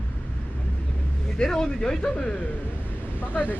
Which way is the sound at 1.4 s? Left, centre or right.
Centre.